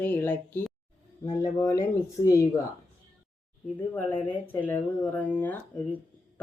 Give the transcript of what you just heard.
ഇളക്കി നല്ലപോലെ മിക്സ് ചെയ്യുക. ഇത് വളരെ ചിലവ് കുറഞ്ഞ ഒരു.